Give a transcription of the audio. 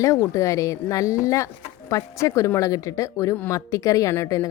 Hello കൂട്ടുകാരെ, നല്ല പച്ച കുരുമുളക് ഇട്ടിട്ട് ഒരു മത്തിക്കറിയാണ് കേട്ടോ ഇന്ന്.